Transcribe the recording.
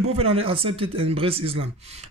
Prophet accepted and embraced Islam.